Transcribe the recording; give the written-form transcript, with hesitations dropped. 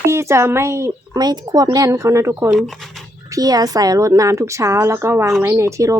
พี่จะไม่ควบแน่นเขานะทุกคน พี่อาศัยรดน้ำทุกเช้าแล้วก็วางไว้ในที่ร่ม